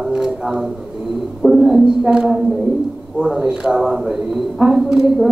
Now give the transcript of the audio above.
अन्य कानुनप्रति पूर्ण निष्ठावान रही। पूर्ण निष्ठावान रही। आफूले।